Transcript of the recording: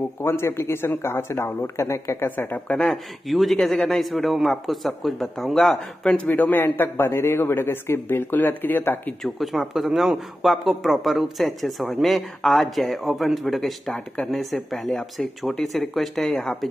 वो कौन सी एप्लीकेशन कहाँ से डाउनलोड करना है, क्या क्या सेटअप करना है, यूज कैसे करना है, इस वीडियो में मैं आपको सब कुछ बताऊंगा। फ्रेंड्स वीडियो में एंड तक बने रहिएगा, वीडियो को स्किप बिल्कुल मत कीजिएगा ताकि जो कुछ मैं आपको समझाऊं वो आपको प्रॉपर रूप से अच्छे समझ में आ जाए। और फ्रेंड्स वीडियो के स्टार्ट करने से पहले आपसे एक छोटी सी रिक्वेस्ट है, यहाँ पे।